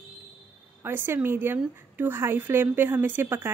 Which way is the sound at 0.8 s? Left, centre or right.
Right.